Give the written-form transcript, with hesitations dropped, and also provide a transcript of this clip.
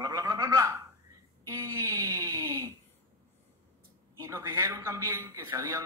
Bla, bla, bla, bla, bla. Y nos dijeron también que se habían